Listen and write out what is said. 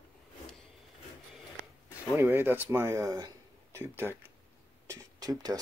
So anyway, that's my tube test.